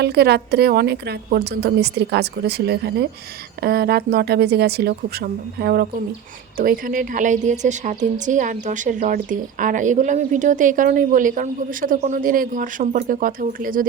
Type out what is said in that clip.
কালকে রাত্রে অনেক রাত পর্যন্ত মিস্ত্রি কাজ করেছিল এখানে, রাত 9টা বেজে গেছিলো খুব সম্ভব, হ্যাঁ ওরকমই। তো এখানে ঢালাই দিয়েছে 7 ইঞ্চি আর 10-এর রড দিয়ে। আর এগুলো আমি ভিডিওতে এই কারণেই বলি, কারণ ভবিষ্যতে কোনো দিন এই ঘর সম্পর্কে কথা উঠলে যদি